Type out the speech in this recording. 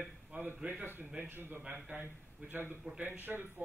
One of the greatest inventions of mankind, which has the potential for